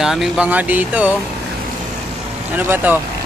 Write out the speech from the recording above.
Daming banga dito, oh. Ano ba to?